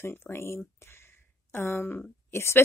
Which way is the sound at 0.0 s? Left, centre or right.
Left.